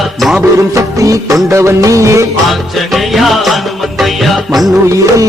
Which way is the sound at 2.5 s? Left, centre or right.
Centre.